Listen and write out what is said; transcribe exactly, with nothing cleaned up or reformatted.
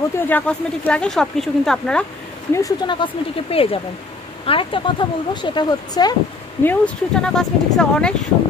যাবতীয় যা কসমেটিক লাগে সব কিছু কিন্তু আপনারা নিউ সূচনা কসমেটিকে পেয়ে যাবেন। আরেকটা কথা বলবো, সেটা হচ্ছে নিউ সূচনা কসমেটিক্সে অনেক সুন্দর।